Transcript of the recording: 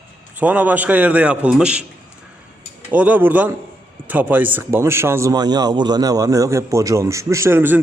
Sonra başka yerde yapılmış. O da buradan tapayı sıkmamış. Şanzıman yağı burada ne var ne yok hep boca olmuş. Müşterimizin